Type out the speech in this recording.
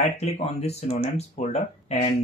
Right click on this synonyms folder and